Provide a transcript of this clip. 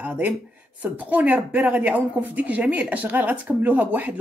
العظيم. صدقوني ربي راه غادي يعاونكم في ديك جميع الأشغال، غتكملوها بواحد.